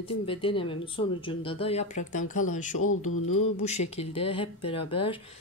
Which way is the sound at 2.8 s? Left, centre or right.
Left.